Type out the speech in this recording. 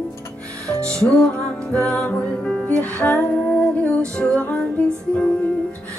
شو عم بعمل بحالي وشو عم بيصير.